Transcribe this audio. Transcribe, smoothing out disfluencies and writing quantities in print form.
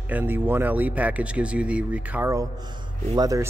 And the 1LE package gives you the Recaro leather